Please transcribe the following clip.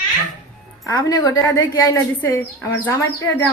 আপনি গোটা দেখি আইনা দিছে, আমার জামাইটা দিয়ে।